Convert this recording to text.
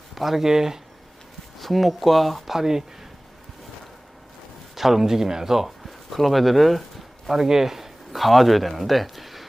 빠르게 손목과 팔이 잘 움직이면서 클럽 헤드를 빠르게 감아줘야 되는데,